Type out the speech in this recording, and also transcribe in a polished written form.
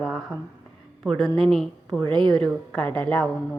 പ്രവാഹം. പൊടുന്നനെ പുഴയൊരു കടലാവുന്നു.